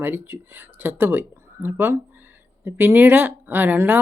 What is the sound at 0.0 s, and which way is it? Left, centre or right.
Speech, right.